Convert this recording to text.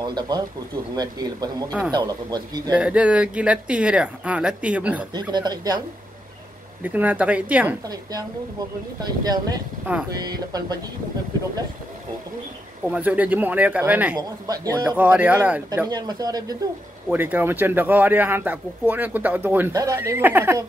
Orang tak apa, kursus mengadil lepas semua kita tahu lah apa buat sikit kan. Dia lagi latih dia. Ha, latih benda. Latih kena tarik tiang. Dia kena tarik tiang. Tarik tiang tu, sebab ni tarik tiang naik. Pukul 8 pagi sampai pukul 12. Oh, turun. Oh, maksud dia jemuk dia kat mana? Jemuk lah, sebab dia dera dia lah. Pertandingan masa ada macam tu. Oh, dia kira macam dera dia, hang tak kukuk ni aku tak turun. Tak, dia memang masa.